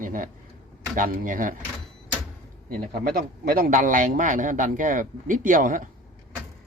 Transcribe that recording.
นี่นะ ดันไงฮะ นี่นะครับไม่ต้องดันแรงมากนะฮะดันแค่นิดเดียวฮะ